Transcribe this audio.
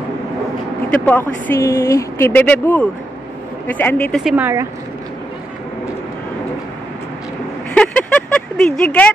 Dito po ako si kay Bebe Boo. Kasi andito si Mara. Did you get?